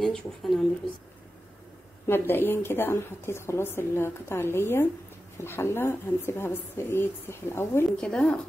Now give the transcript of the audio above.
نشوف هنعمله إزاي. مبدئيا كده أنا حطيت خلاص القطع اللي في الحلة، هنسيبها بس إيه تسيح الأول كده.